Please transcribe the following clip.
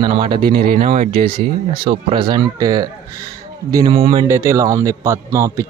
అనమాట దీన్ని రెనోవేట్ చేసి. సో ప్రజెంట్ దీని మూమెంట్ అయితే ఇలా ఉంది. పద్మ.